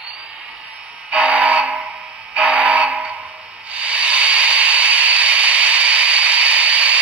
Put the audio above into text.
(no speech)